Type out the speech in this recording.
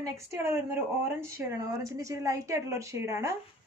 Next colour വരുന്നൊരു orange ഷെയ്ഡാണ്. ഓറഞ്ചിന്റെ ഇച്ചിരി ലൈറ്റ് ആയിട്ടുള്ള ഒരു ഷെയ്ഡാണ്.